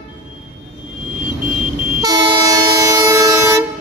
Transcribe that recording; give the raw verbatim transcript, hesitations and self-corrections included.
(no speech)